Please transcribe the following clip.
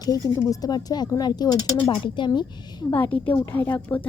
খেয়ে কিন্তু বুঝতে পারছো। এখন আর কি ওর জন্য বাটিতে উঠায় রাখবো।